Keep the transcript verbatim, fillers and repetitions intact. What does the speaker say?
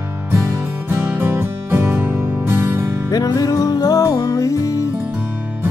Been a little lonely.